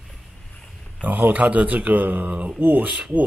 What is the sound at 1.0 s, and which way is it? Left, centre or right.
Speech, right.